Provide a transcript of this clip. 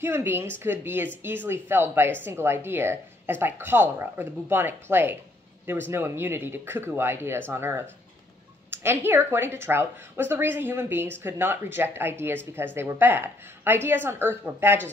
Human beings could be as easily felled by a single idea as by cholera or the bubonic plague. There was no immunity to cuckoo ideas on Earth. And here, according to Trout, was the reason human beings could not reject ideas because they were bad. Ideas on Earth were badges.